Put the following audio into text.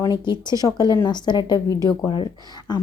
অনেক ইচ্ছে সকালের নাস্তার একটা ভিডিও করার।